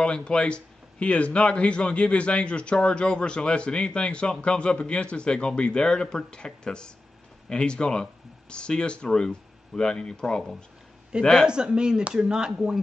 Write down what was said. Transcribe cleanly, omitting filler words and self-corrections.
Dwelling place. He is not, he's going to give his angels charge over us unless anything, something comes up against us, they're going to be there to protect us. And he's going to see us through without any problems. It doesn't mean that you're not going